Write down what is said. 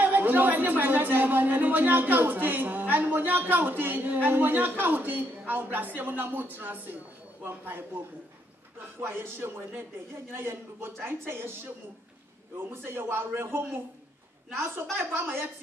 Yɛbɛgyina w'anim ɛnɛ dɛ. Animuonyam ka wo din, animuonyam ka wo din, animuonyam ka wo din. Ahobrɛaseɛ mu na motena ase wɔ mpaebɔ mu. Dɔfo a yɛhyɛ mu ɛnɛ dɛ, yɛn nyinaa yɛ botae nti a yɛhyɛ mu. Ɛwɔ mu sɛ yɛwɔ awerɛhɔ mu, nanso Bible ama yɛte.